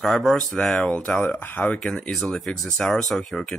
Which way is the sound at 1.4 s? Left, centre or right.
Left.